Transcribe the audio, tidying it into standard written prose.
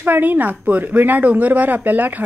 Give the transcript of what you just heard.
आकाशवाणी नागपूर. वीणा डोंगरवार आपल्याला.